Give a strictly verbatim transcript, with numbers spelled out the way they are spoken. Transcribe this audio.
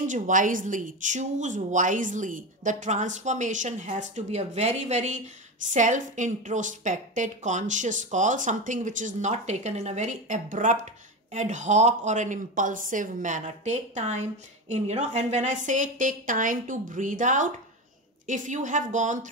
Wisely, choose wisely. The transformation has to be a very, very self-introspected, conscious call, something which is not taken in a very abrupt, ad hoc or an impulsive manner. Take time in, you know, and when I say take time to breathe out, if you have gone through